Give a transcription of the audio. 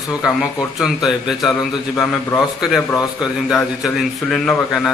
ସବୁ କାମ କରୁଛନ୍ତି। ତ ଏବେ ଚାଲନ୍ତୁ ଯିବା, ଆମେ ବ୍ରସ୍ କରିବା। ବ୍ରସ୍ କରି ଯେମିତି ଆଜି ଚାଲି ଇନ୍ସୁଲିନ୍ ନେବା, କାହିଁକିନା।